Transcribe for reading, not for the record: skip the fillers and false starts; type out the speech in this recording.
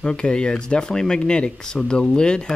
Okay, yeah, it's definitely magnetic. So the lid